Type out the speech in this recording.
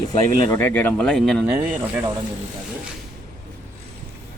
ఈ ఫ్లైవీల్ని రొటేట్ చేయడం వల్ల ఇంజన్ అనేది రొటేట్ అవ్వడం జరుగుతుంది.